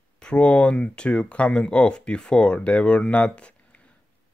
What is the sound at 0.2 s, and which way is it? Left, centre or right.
Speech, centre.